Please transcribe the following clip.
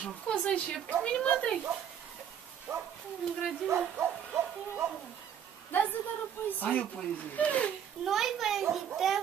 Cum să încep? Mine mă trec. În grădină. Dar să doar o poezie. Ai o poezie. Noi vă invităm.